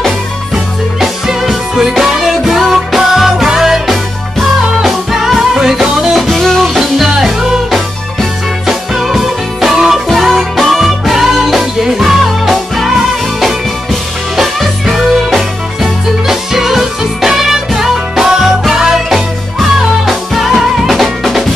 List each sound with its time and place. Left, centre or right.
1.0 s music: centre
6.1 s music: centre
14.3 s music: centre